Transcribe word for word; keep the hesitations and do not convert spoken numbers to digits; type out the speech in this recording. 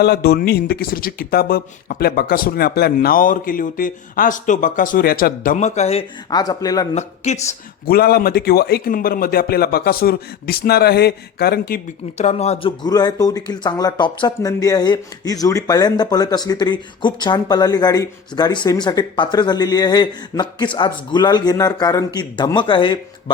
दोन्ही हिंदकेसरीची किताब आपल्या बकासूरने आपल्या नावावर केली होती. आज तो बकासूर याच्या धमक आहे. आज आपल्याला नक्कीच गुलालामध्ये किंवा एक नंबरमध्ये आपल्याला बकासूर दिसणार आहे, कारण की मित्रांनो, हा जो गुरु आहे तो देखील चांगला टॉपचाच नंदी आहे. ही जोडी पहिल्यांदा पळत असली तरी खूप छान पळाली गाडी. गाडी सेमीसाठी पात्र झालेली आहे. नक्कीच आज गुलाल घेणार, कारण की धमक आहे.